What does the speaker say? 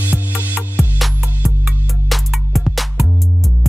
(no speech)